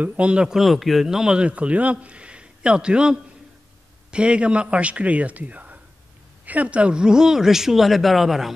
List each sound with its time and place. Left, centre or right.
0.0 s speech: centre